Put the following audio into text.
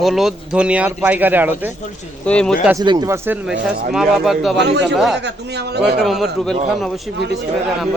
হলুদ ধনিয়ার পাইকারি আড়তে। তো এই মুহূর্তে আছে দেখতে পাচ্ছেন মেসার্স মা বাবার দোয়া বাণিজ্যালয়, মোহাম্মদ রুবেল খান। অবশ্যই ভিডিও স্ক্রিনে নাম্বার।